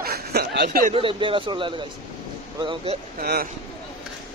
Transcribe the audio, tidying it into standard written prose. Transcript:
അത് എന്നോട് MBA ക്ലാസ്സിലുള്ളതാണ് guys. അപ്പോൾ നമുക്ക്.